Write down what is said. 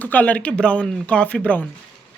కలర్కి brown, coffee brown.